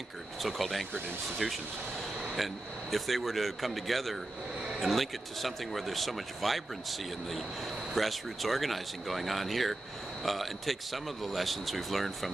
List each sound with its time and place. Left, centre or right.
0.4 s speech: centre